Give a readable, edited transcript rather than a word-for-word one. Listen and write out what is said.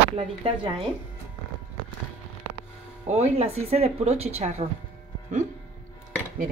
Infladitas ya, ¿eh? Hoy las hice de puro chicharrón. Miren.